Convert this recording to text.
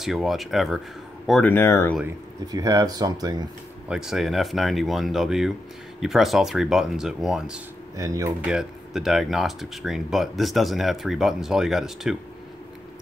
Watch ever. Ordinarily, if you have something like, say, an F91W, you press all three buttons at once and you'll get the diagnostic screen, but this doesn't have three buttons, all you got is two.